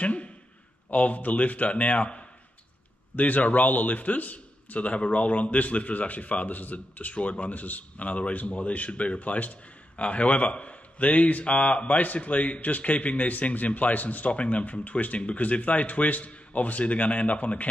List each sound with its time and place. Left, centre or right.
0.0 s a man's voice: left